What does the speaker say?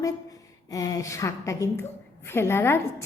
শাকটা কিন্তু ফেলার আর ইচ্ছা।